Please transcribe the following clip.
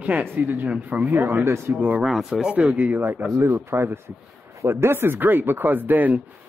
Can't see the gym from here unless you go around. So it still give you like a little privacy. But this is great because then